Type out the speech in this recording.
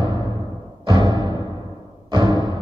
(no speech)